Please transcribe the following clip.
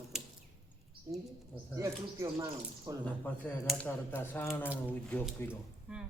હતો. સમજ્યા? 1 રૂપિયો માણો ખોલવાનો. અને પછી રહેતા રહેતા સાણાનો ઉદ્યોગ કર્યો.